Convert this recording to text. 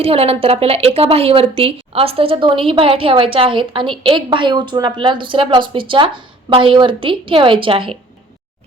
ठेवल्यानंतर आपल्याला एका बाहीवरती अस्तरच्या दोन्हीही बाह्या ठेवायच्या आहेत आणि एक बाही उचलून आपल्याला दुसऱ्या ब्लाऊज पीसच्या बाहीवरती ठेवायची आहे.